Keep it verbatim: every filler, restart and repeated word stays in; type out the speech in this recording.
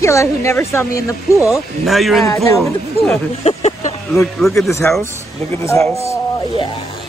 Who never saw me in the pool. Now you're in the pool. Uh, Now I'm in the pool. Look, look at this house. Look at this house. Oh, yeah.